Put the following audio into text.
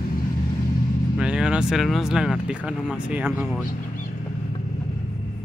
Voy a llegar a hacer unas lagartijas nomás y ya me voy.